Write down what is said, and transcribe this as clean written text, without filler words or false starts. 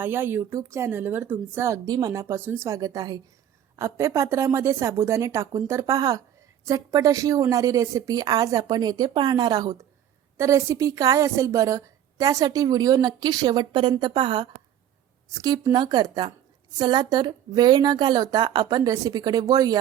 या यूट्यूब चॅनलवर तुमचं अगदी मनापासून स्वागत आहे. अप्पे पात्रामध्ये साबुदाणे टाकून तर पहा, झटपट अशी होणारी रेसिपी आज आपण येथे पाहणार आहोत. तर रेसिपी काय असेल बरं, त्यासाठी व्हिडिओ नक्की शेवटपर्यंत पहा, स्किप न करता. चला तर वेळ न घालवता आपण रेसिपीकडे वळूया.